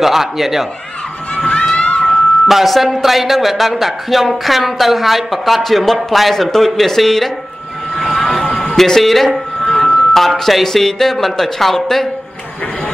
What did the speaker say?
ក៏អត់ញាតិញោម? បើសិនត្រីនឹងវាដឹងតែខ្ញុំខំទៅហើយប្រកាសជាមុតផ្លែសន្ទូច វាស៊ីទេ? វាស៊ីទេ? អត់ខ្ចីស៊ីទេ មិនទៅឆោតទេ។